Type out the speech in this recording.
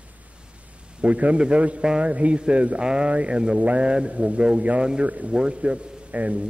We come to verse 5. He says, I and the lad will go yonder, worship, and